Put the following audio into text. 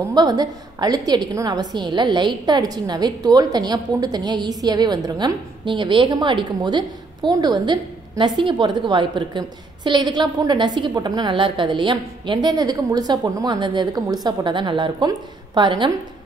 ரொம்ப வந்து அழுத்தி அடிக்கணும்னு அவசியம் இல்லை. லைட்டாக அடிச்சிங்கனாவே தோல் தனியாக பூண்டு தனியாக ஈஸியாகவே வந்துருங்க. நீங்கள் வேகமாக அடிக்கும் போது பூண்டு வந்து நசுங்கி போகிறதுக்கு வாய்ப்பு இருக்குது. சில இதுக்கெலாம் பூண்டை நசுக்கி போட்டோம்னா நல்லா இருக்காது இல்லையா? எந்தெந்த இதுக்கு முழுசாக போடணுமோ அந்தந்த இதுக்கு முழுசாக போட்டால் தான் நல்லாயிருக்கும். பாருங்கள்.